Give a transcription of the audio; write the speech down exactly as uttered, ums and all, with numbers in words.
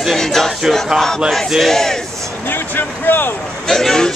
Industrial complex is New Jim Crow. The new.